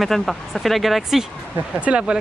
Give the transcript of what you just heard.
M'étonne pas, ça fait la galaxie. C'est la voie.